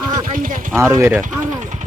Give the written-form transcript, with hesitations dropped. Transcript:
6 പേരാ.